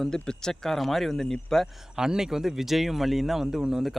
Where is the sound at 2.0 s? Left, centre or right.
Centre.